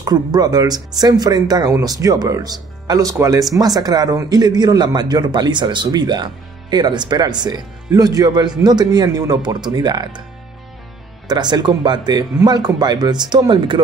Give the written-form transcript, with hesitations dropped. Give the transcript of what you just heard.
Creed Brothers se enfrentan a unos Jobbers, a los cuales masacraron y le dieron la mayor paliza de su vida. Era de esperarse, los Jobbers no tenían ni una oportunidad. Tras el combate, Malcolm Bibles toma el micrófono.